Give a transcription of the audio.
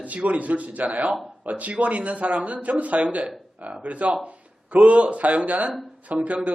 직원이 있을 수 있잖아요. 직원이 있는 사람은 전부 사용자예요. 그래서 그 사용자는 성평등.